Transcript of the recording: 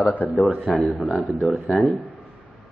الدور الثاني، نحن الآن في الدور الثاني.